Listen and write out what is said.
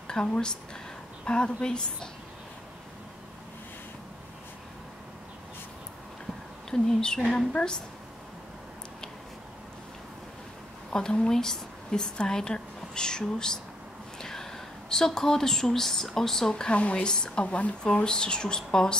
Covers part with 23 numbers. Autumn with this side of shoes. So-called shoes also come with a wonderful shoes box.